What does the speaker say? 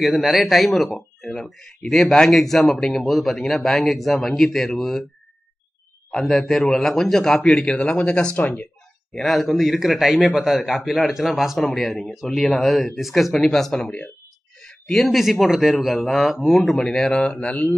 இது நிறைய டைம் இருக்கும். இதே பேங்க் எக்ஸாம் அப்படிங்கும்போது பார்த்தீங்கன்னா பேங்க் எக்ஸாம், வங்கி தேர்வு, அந்த தேர்வுகளெல்லாம் கொஞ்சம் காப்பி அடிக்கிறதெல்லாம் கொஞ்சம் கஷ்டம் இங்கே. ஏன்னா அதுக்கு வந்து இருக்கிற டைமே பத்தாது. காப்பியெல்லாம் அடிச்செல்லாம் பாஸ் பண்ண முடியாது. நீங்கள் சொல்லியெல்லாம், அதாவது டிஸ்கஸ் பண்ணி பாஸ் பண்ண முடியாது. டிஎன்பிஎஸ்சி போன்ற தேர்வுகள்லாம் 3 மணி நேரம் நல்ல.